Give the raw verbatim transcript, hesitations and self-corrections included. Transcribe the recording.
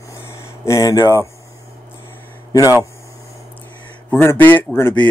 And, uh, you know, we're gonna be it, we're gonna be it.